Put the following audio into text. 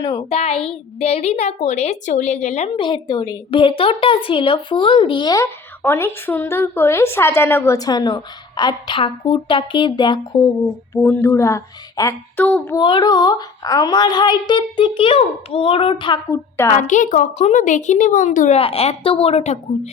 তাই দেরি না করে চলে গেলাম ভেতরে। ভেতরটা ছিল ফুল দিয়ে অনেক সুন্দর করে সাজানো গোছানো। আর ঠাকুরটাকে দেখো বন্ধুরা, এত বড়, আমার হাইটের থেকেও বড় ঠাকুরটা। আগে কখনো দেখিনি বন্ধুরা এত বড় ঠাকুর।